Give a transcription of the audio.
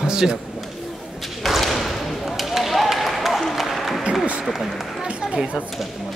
教師とかも警察官ってまだ。